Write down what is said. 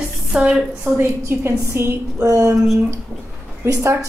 So that you can see, we start.